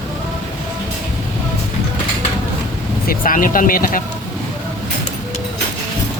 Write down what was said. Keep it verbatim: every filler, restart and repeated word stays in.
สิบสาม นิวตันเมตรนะครับ